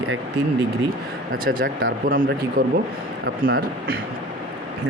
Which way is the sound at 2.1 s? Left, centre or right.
Right.